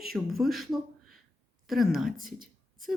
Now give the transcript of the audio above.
Щоб вийшло 13. Це